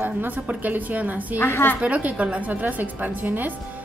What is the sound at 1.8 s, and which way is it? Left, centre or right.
Speech, centre.